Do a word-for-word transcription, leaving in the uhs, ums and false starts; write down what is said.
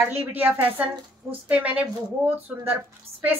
लाडली बिटिया फैशन, उस पे मैंने बहुत सुंदर स्पेशल।